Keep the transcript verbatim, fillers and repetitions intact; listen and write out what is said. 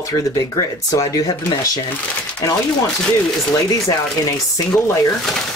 Through the big grid. So I do have the mesh in, and all you want to do is lay these out in a single layer.